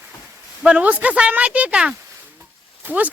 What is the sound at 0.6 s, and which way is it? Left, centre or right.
Speech, centre.